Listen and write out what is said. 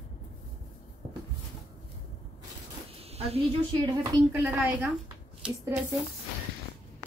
अगली जो शेड है पिंक कलर आएगा इस तरह से।